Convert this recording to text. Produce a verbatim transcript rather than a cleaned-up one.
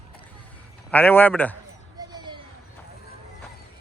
અરે હું બેટા.